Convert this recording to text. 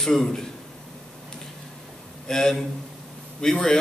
Food. And we were